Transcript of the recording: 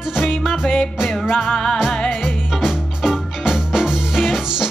To treat my baby right. It's